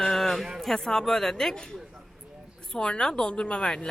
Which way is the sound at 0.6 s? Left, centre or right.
Centre.